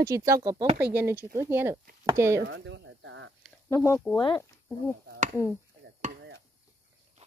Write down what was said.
Chỉ cho có bóng cái gì nó chỉ cứ nhé được. Chị nó mua của. Ừ.